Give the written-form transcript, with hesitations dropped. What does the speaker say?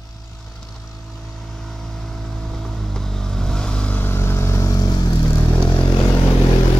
(no speech)